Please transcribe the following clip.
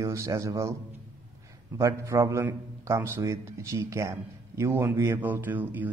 As well, but problem comes with Gcam. You won't be able to use.